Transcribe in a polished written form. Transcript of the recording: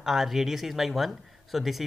R radius is my 1. So this